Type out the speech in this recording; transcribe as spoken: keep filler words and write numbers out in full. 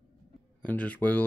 And just wiggle.